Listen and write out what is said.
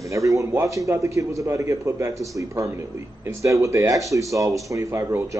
And everyone watching thought the kid was about to get put back to sleep permanently. Instead, what they actually saw was 25-year-old